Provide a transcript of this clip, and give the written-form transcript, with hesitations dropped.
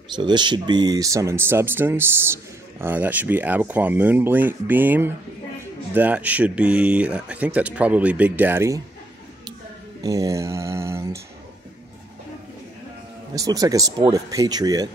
So this should be Summon Substance. That should be Abaqua Moonbeam. That should be, I think that's probably Big Daddy. And this looks like a Sportive Patriot.